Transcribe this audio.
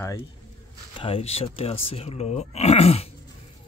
থাইয়ের সাথে আছে হলো।